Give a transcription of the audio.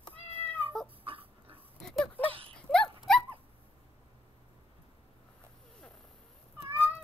Oh. No, no, no, no!